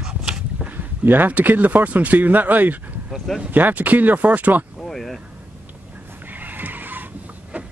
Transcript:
You have to kill the first one, Stephen, that right? What's that? You have to kill your first one. Oh yeah.